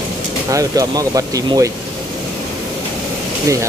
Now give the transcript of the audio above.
ហើយបន្ទាប់មកកបិតទី1នេះ។